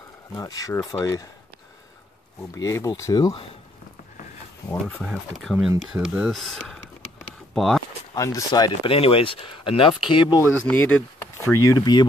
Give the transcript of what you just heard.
Not sure if I will be able to, or if I have to come into this box. Undecided. But anyways, enough cable is needed for you to be able